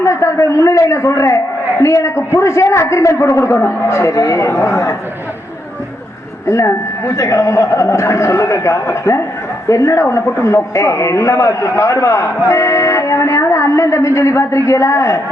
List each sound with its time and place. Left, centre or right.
0.0 s a man's voice: left
6.5 s a man's voice: left